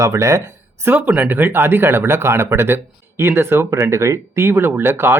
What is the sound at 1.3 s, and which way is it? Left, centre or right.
Speech, right.